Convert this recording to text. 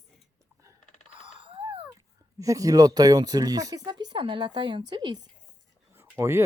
Jaki latający lis? No tak jest napisane, latający lis. Ojej.